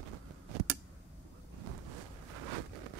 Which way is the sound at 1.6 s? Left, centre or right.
Right.